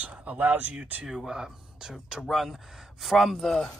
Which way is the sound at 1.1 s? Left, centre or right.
Centre.